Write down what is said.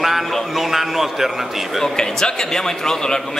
Non hanno alternative. Ok, già che abbiamo introdotto l'argomento